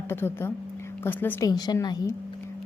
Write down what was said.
वाटत होतं, कसलंच टेन्शन नाही.